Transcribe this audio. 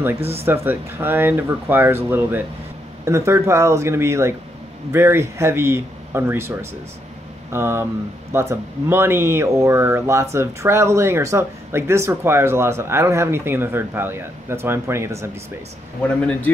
Like, this is stuff that kind of requires a little bit. And the third pile is going to be like very heavy on resources. Lots of money or lots of traveling or something. Like, this requires a lot of stuff. I don't have anything in the third pile yet. That's why I'm pointing at this empty space. What I'm going to do